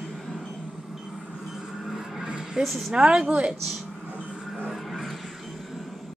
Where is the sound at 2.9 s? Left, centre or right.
Right.